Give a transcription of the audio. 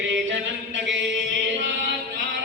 శ్రీచనందగే.